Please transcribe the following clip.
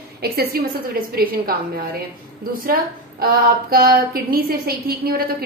Accessory muscles of respiration काम में आ रहे हैं। दूसरा, आपका किडनी से सही ठीक नहीं हो रहा तो।